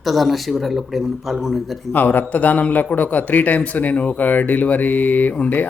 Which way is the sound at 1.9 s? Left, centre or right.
Left.